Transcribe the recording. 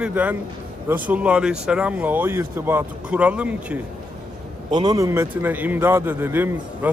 Yeniden Resulullah Aleyhisselam'la o irtibatı kuralım ki onun ümmetine imdad edelim.